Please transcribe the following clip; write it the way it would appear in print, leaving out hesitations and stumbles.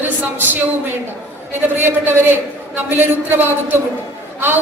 ഒരു സംശയവും വേണ്ട. എന്റെ പ്രിയപ്പെട്ടവരെ, നമ്മിലൊരു ഉത്തരവാദിത്വമുണ്ട്. ആ.